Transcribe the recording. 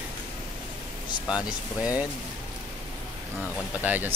Spanish bread. Kuhan pa tayo dyan.